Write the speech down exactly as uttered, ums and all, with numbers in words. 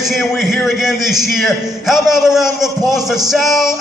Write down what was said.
And we're here again this year. How about a round of applause for Sal?